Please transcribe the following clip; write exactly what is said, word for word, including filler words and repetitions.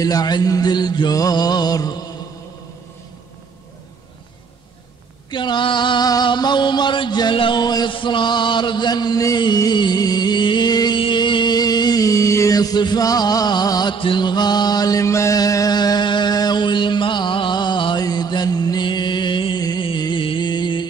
لعند الجور. كرامة ومرجلة وإصرار ذني صفات الغالمة والما يدني.